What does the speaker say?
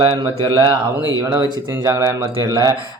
என்னமோ தெரியல, அவங்க இவனை வச்சு செஞ்சாங்களா என்னமோ தெரியல.